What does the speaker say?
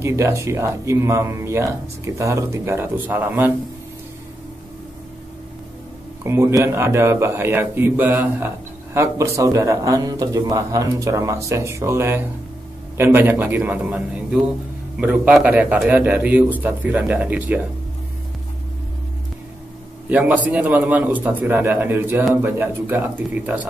Akidah Syiah Imamiyah sekitar 300 halaman. Kemudian ada Bahaya Ghibah, Hak Persaudaraan, terjemahan ceramah Syekh Sholeh, dan banyak lagi teman-teman. Itu berupa karya-karya dari Ustadz Firanda Andirja. Yang pastinya teman-teman, Ustadz Firanda Andirja banyak juga aktivitas.